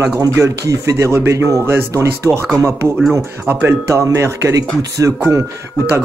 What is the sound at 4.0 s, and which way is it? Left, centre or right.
Speech, right.